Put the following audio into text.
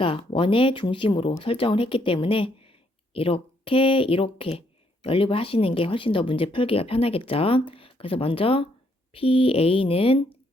원의 중심으로 설정을 했기 때문에 이렇게 이렇게 연립을 하시는 게 훨씬 더 문제 풀기가 편하겠죠. 그래서 먼저 PA는